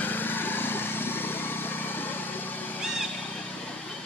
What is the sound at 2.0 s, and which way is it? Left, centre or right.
Vehicle, left.